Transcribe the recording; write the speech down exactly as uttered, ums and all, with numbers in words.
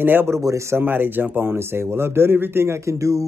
Inevitable that somebody jump on and say, well, I've done everything I can do.